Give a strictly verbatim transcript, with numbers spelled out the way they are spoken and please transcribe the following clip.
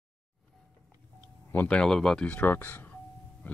One thing I love about these trucks is